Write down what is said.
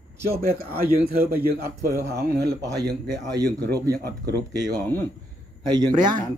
ចុះបើឲ្យយើងធ្វើបើយើងអត់ធ្វើផងរបស់យើងគេឲ្យយើងគោរពយើងអត់គោរពគេផងហើយយើង ព្រះ បាន។